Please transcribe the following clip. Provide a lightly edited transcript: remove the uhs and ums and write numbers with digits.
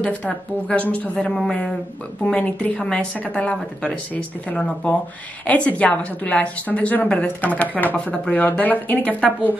Αυτά που βγάζουμε στο δέρμα που μένει τρίχα μέσα, καταλάβατε τώρα εσείς τι θέλω να πω. Έτσι διάβασα τουλάχιστον, δεν ξέρω αν μπερδεύτηκα με κάποιο άλλο από αυτά τα προϊόντα, αλλά είναι και αυτά που